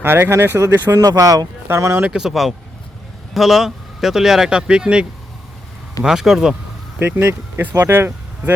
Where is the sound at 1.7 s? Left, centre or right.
Right.